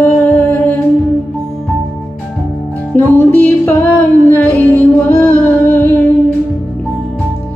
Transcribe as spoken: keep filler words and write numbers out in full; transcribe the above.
Nung di pa naiwan.